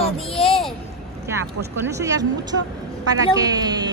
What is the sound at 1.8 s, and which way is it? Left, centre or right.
Speech, centre.